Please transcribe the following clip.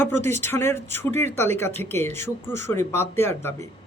প্রতিষ্ঠানের ছুটির তালিকা থেকে শুক্র শনি বাদ দেওয়ার দাবি।